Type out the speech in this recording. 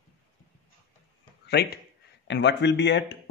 right? And what will be at